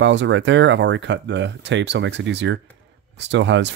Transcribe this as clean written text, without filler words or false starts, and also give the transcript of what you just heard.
Bowser right there. I've already cut the tape, so it makes it easier. Still has